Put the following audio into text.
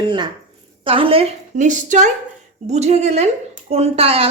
না। তাহলে নিশ্চয় বুঝে গেলেন কোনটা।